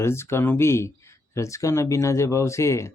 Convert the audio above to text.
રજકાનું બી. રજકાના બીના જે ભાવ છે.